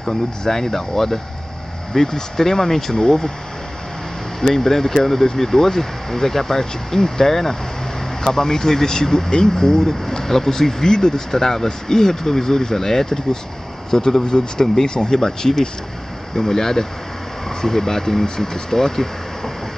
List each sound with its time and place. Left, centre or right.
0.4 s speech: centre
4.4 s speech: centre